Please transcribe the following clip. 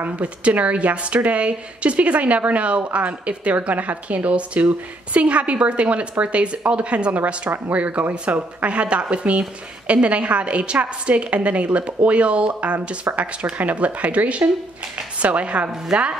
with dinner yesterday, just because I never know if they're gonna have candles to sing happy birthday when it's birthdays. It all depends on the restaurant and where you're going. So I had that with me. And then I have a chapstick and then a lip oil just for extra kind of lip hydration. So I have that.